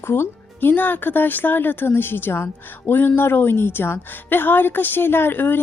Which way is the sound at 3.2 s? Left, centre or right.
Left.